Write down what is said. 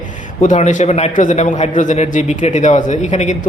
উদাহরণ হিসেবে নাইট্রোজেন এবং হাইড্রোজেনের যে বিক্রিয়াটি দেওয়া আছে, এখানে কিন্তু